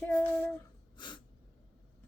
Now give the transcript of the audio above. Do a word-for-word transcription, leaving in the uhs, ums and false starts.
Here.